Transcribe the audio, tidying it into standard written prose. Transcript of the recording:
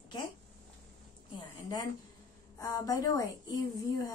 Okay, yeah, and then by the way, if you